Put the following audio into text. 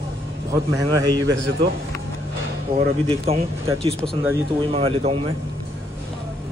बहुत महंगा है ये वैसे तो। और अभी देखता हूँ क्या चीज़ पसंद आ रही है तो वही मंगा लेता हूँ मैं।